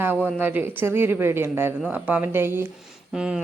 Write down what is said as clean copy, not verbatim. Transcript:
ആവുമോ എന്നൊരു ചെറിയൊരു പേടിയുണ്ടായിരുന്നു. അപ്പോൾ അവന്റെ ഈ